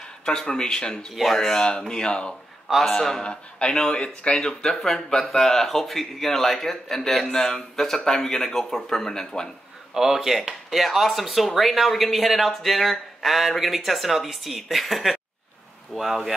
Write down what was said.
Transformation for Michal. Awesome. I know it's kind of different, but hopefully you're gonna like it. And then that's the time we're gonna go for permanent one. Okay. Yeah, awesome. So right now we're gonna be heading out to dinner and we're gonna be testing out these teeth. Wow, guys.